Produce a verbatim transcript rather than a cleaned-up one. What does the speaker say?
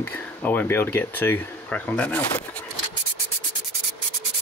I won't be able to get to. Crack on that now.